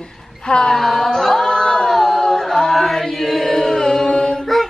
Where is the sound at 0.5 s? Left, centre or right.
Centre.